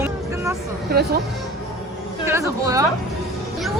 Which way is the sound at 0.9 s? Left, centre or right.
Right.